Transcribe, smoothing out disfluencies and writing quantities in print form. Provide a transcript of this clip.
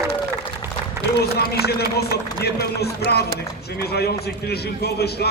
Było z nami 7 osób niepełnosprawnych przemierzających pielgrzymkowy szlak.